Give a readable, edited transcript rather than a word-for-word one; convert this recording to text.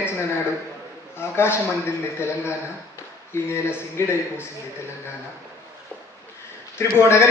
నాడు ఆకాశమందింది తెలంగాణ, ఈ నేల సింగిడై పూసింది తెలంగాణ. త్రిభువనగరి.